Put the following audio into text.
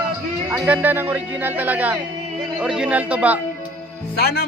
Ang ganda ng original talaga. Original tuba. Sana.